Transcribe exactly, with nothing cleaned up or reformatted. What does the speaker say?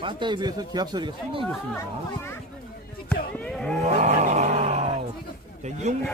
빠따에 비해서 기합 소리가 상당히 좋습니다. 우와. 자, 이 정도.